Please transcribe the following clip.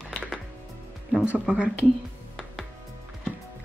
Le vamos a apagar aquí.